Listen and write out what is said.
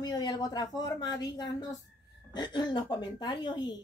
De alguna otra forma, díganos en los comentarios y.